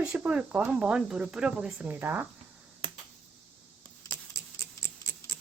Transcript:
15일 거 한번 물을 뿌려보겠습니다.